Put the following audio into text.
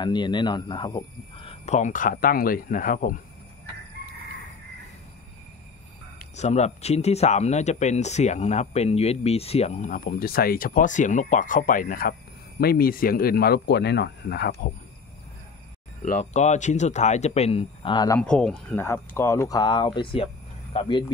เนียนแน่นอนนะครับผม พร้อมขาตั้งเลยนะครับผม สำหรับชิ้นที่3น่าจะเป็นเสียงนะครับเป็น USB เสียงนะผมจะใส่เฉพาะเสียงนกกวักเข้าไปนะครับไม่มีเสียงอื่นมารบกวนแน่นอนนะครับผม แล้วก็ชิ้นสุดท้ายจะเป็นลำโพงนะครับก็ลูกค้าเอาไปเสียบกับ USB